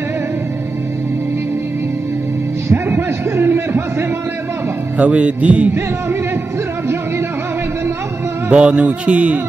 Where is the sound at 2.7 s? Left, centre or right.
Right.